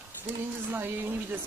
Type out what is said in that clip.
Да я не знаю, я ее не видела.